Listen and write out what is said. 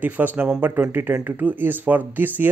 31st November 2022 is for this year.